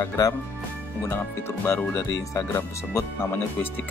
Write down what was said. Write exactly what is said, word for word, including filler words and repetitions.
Instagram menggunakan fitur baru dari Instagram tersebut, namanya Quick.